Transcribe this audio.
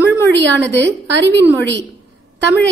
தமிழ் மொழியானது அறிவின் மொழி. தமிழை.